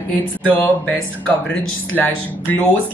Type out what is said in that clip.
It's the best coverage slash glow.